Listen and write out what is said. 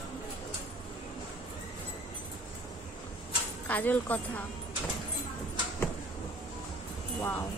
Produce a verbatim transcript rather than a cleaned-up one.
কাজল কথা, ওয়াও।